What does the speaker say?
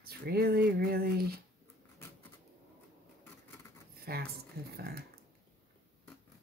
It's really, really fast and fun.